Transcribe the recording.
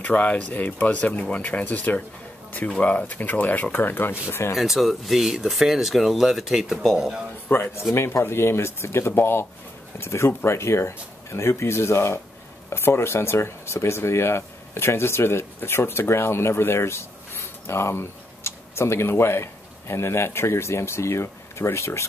Drives a Buzz 71 transistor to control the actual current going to the fan. And so the fan is going to levitate the ball. Right. So the main part of the game is to get the ball into the hoop right here. And the hoop uses a photosensor, so basically a transistor that shorts the ground whenever there's something in the way, and then that triggers the MCU to register a